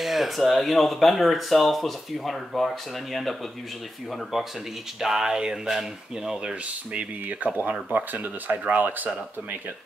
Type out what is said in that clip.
It's you know, the bender itself was a few hundred bucks, and then you end up with usually a few hundred bucks into each die, and then, you know, there's maybe a couple hundred bucks into this hydraulic setup to make it.